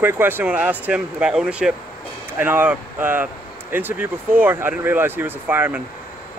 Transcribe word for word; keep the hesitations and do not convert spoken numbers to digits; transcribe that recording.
Quick question I want to ask Tim about ownership. In our uh, interview before, I didn't realize he was a fireman.